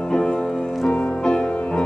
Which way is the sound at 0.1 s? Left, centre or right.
Left.